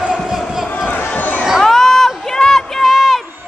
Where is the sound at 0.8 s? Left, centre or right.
Left.